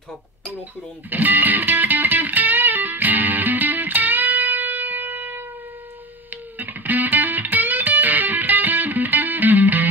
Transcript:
タップのフロント。